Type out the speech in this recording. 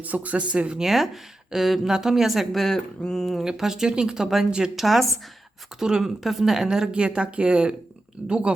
Sukcesywnie. Natomiast jakby październik to będzie czas, w którym pewne energie takie długo.